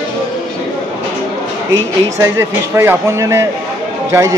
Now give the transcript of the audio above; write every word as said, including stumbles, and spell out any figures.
এই এই সাইজে ফিশ ফ্রাই আপনজনে যায়।